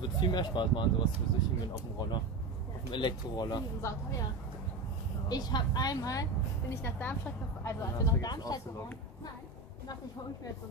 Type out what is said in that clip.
Wird viel mehr Spaß machen, sowas zu besichtigen auf dem Roller. Auf dem Elektroroller. Das ist auch teuer. Ja. Ich habe einmal, bin ich nach Darmstadt gefahren, also als wir nach Darmstadt gewohnt, nein, dachte ich, hol ich mir jetzt so